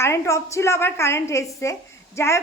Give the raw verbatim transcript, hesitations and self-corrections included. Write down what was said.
Current of ছিল, আবার current এসছে। যাই হোক।